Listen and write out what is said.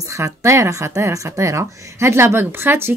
خطيرة خطيرة خطيرة. هاد la bague pratique.